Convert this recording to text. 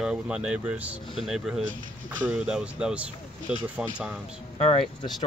With my neighbors, the neighborhood crew. Those were fun times. All right, the story.